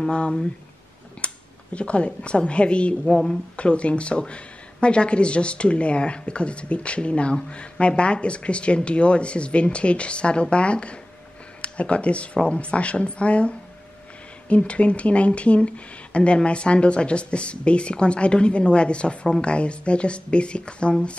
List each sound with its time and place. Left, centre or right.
0.1 s speech: left